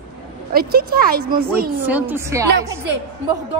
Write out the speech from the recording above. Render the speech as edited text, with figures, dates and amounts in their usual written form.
R$ 800, mozinho. R$ 800. Não, quer dizer, mordomo.